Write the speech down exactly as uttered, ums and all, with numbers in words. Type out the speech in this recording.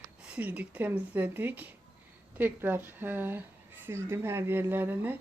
Sildik, temizledik. Tekrar e, sildim her yerlerini.